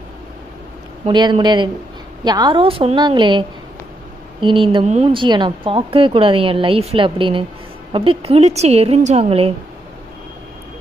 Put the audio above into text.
முடியாது முடியாது. யாரோ சொன்னாங்களே, இனி இந்த மூஞ்சியை நான் பார்க்கவே கூடாது என் லைஃப்பில் அப்படின்னு, அப்படியே கிழிச்சு எரிஞ்சாங்களே.